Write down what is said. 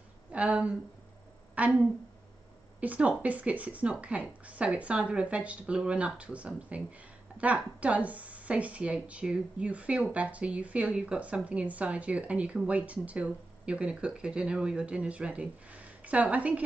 And it's not biscuits, it's not cakes, so it's either a vegetable or a nut or something. That does satiate you. You feel better, you feel you've got something inside you, and you can wait until you're going to cook your dinner or your dinner's ready. So I think